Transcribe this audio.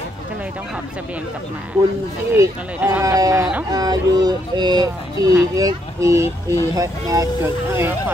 ก็เลยต้องหอบเสบียงกลับมา คุณที่ ก็เลยต้องเอากลับมาเนาะ RUATSEE ให้มาจดให้